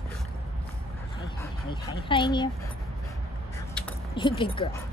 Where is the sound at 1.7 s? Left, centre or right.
Centre.